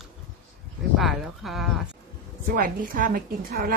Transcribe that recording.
บ๊ายบายแล้วค่ะ สวัสดีค่ะ มากินข้าว